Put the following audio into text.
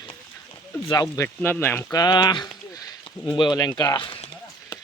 जाऊक भेटणार नाही आमका मुंबईवाल्यांका.